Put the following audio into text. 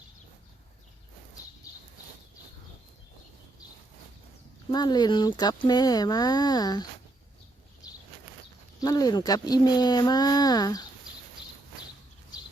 มาเล่นกับแม่มา มาเล่นกับอีแม่มา